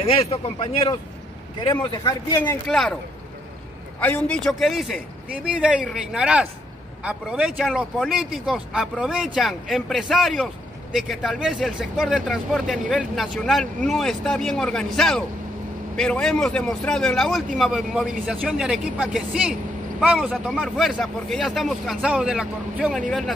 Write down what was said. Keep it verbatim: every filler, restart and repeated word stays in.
En esto, compañeros, queremos dejar bien en claro. Hay un dicho que dice, divide y reinarás. Aprovechan los políticos, aprovechan empresarios de que tal vez el sector del transporte a nivel nacional no está bien organizado. Pero hemos demostrado en la última movilización de Arequipa que sí, vamos a tomar fuerza porque ya estamos cansados de la corrupción a nivel nacional.